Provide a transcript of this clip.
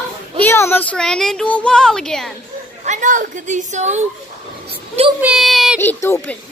He almost ran into a wall again. I know, because he's so stupid. He's stupid.